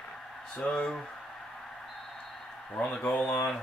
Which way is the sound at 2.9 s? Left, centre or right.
Left.